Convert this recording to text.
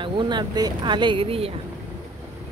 Laguna de Alegría.